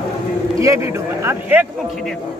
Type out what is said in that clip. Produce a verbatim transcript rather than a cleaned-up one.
ये भी डूबा। अब एक मुखी देखो।